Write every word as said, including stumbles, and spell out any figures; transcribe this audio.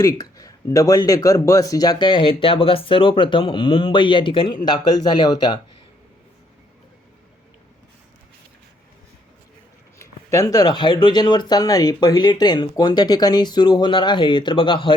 Electric double decker bus ज्या काही आहेत त्या बघा सर्वप्रथम मुंबई या ठिकाणी दाखल झाल्या होत्या. त्यानंतर हायड्रोजनवर चालणारी पहिली ट्रेन कोणत्या ठिकाणी सुरू होणार आहे? तर बघा.